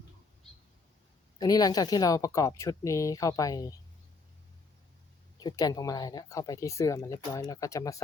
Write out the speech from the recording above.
อันนี้หลังจากที่เราประกอบชุดนี้เข้าไป ชุดแกนพวงมาลัยเนี่ยเข้าไปที่เสื้อมันเรียบร้อยแล้วก็จะมา